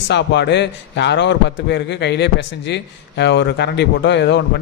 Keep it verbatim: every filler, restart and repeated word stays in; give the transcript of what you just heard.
சாப்பாடு யாரோ ஒரு பத்து பேருக்கு கையிலே பிசைஞ்சு ஒரு கரண்டி போட்டோ ஏதோ ஒன்று பண்ணி.